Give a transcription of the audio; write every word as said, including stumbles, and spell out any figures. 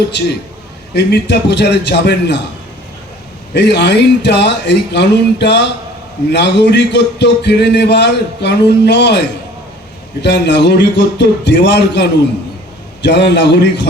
হচ্ছে, এই মিথ্যা প্রচারে যাবেন না। এই আইনটা, এই কানুনটা নাগরিকত্ব কেড়ে নেবার কানুন নয়, এটা নাগরিকত্ব দেওয়ার কানুন। যারা নাগরিক।